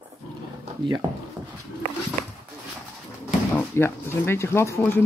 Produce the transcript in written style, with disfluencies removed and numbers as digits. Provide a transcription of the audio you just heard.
Ja. Oh, ja, het is een beetje glad voor ze.